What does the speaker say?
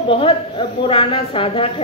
बहुत पुराना साधक है।